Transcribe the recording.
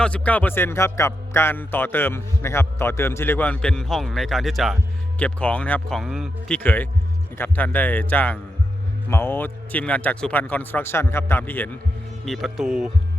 99%ครับกับการต่อเติมนะครับต่อเติมที่เรียกว่ามันเป็นห้องในการที่จะเก็บของนะครับของพี่เขยนะครับท่านได้จ้าง เหมาทีมงานจากสุพรรณคอนสตรักชั่นครับตามที่เห็นมีประตู